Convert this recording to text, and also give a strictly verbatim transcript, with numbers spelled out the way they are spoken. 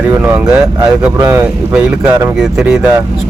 சரி பண்ணுவாங்க. அதுக்கப்புறம் இப்போ இழுக்க ஆரம்பிக்குது, தெரியுதா?